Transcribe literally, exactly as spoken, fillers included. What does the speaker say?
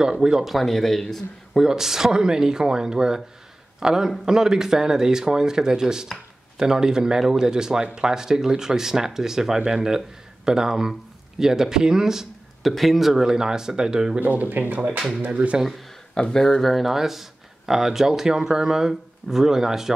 Got, we got plenty of these. We got so many coins where I don't, I'm not a big fan of these coins because they're just, they're not even metal, they're just like plastic. Literally snap this if I bend it. But um, yeah, the pins, the pins are really nice that they do with all the pin collections and everything are very, very nice. Uh, Jolteon promo, really nice.